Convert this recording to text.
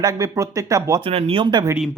রাখবে, প্রত্যেকটা বচনের নিয়মটা ভেরি।